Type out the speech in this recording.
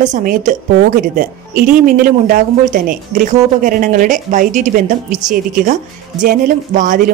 സമയത്ത് പോകരുത്. ഇടിയും മിന്നലും ഉണ്ടാകുമ്പോൾ തന്നെ ഗൃഹോപകരണങ്ങളുടെ വൈദ്യുതി ബന്ധം വിച്ഛേദിക്കുക. ജനലും വാതിലും.